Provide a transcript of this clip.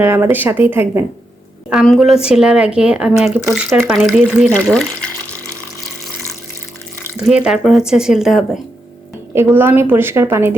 আমাদের সাথেই থাকবেন। আমগুলো ছেলার আগে আমি আগে পরিষ্কার পানি দিয়ে ধুয়ে নেব, ধুয়ে তারপর হচ্ছে ছিলতে হবে। এগুলো আমি পরিষ্কার পানি।